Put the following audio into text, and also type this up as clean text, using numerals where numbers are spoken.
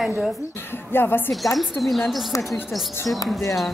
Dürfen. Ja, was hier ganz dominant ist, ist natürlich das Chirpen der